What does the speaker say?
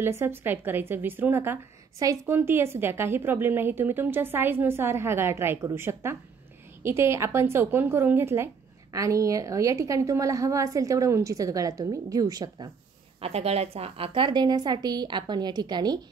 Subscribe करायचं विसरू नका. साईज कोणतीही असू द्या, काही प्रॉब्लेम नाही, तुम्ही तुमच्या साईजनुसार हा गळा ट्राय करू शकता. इथे आपण चौकोन करून घेतलाय आणि या ठिकाणी तुम्हाला हवा असेल तेवढा उंचीचा गळा तुम्ही घेऊ शकता. आता गळ्याचा आकार देण्यासाठी आपण या ठिकाणी